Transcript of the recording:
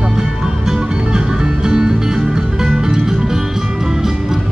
(no speech)